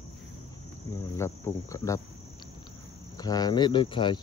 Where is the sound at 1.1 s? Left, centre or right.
Centre.